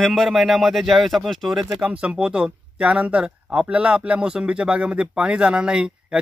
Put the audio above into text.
November महिन्यामध्ये ज्यावेळेस आपण स्टोरेजचं काम संपवतो त्यानंतर आपल्याला आपल्या मोसंबीच्या बागेमध्ये पाणी जाणार नाही.